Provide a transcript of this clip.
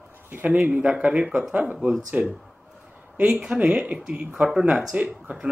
এখানে নিরাকারের কথা বলছেন। এইখানে একটি ঘটনা আছে। ঘটনা।